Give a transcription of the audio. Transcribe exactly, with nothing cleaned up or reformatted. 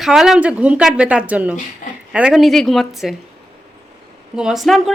খাওয়ালাম যে ঘুম কাটবে তার জন্য, আর দেখো নিজেই ঘুমাচ্ছে। ঘুমা স্নান করে।